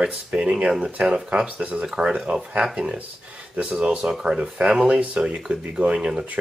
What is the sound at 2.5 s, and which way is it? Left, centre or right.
Speech, centre.